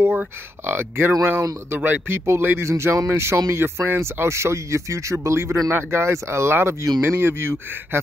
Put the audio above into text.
Get around the right people, ladies and gentlemen. Show me your friends. I'll show you your future. Believe it or not, guys, a lot of you, many of you have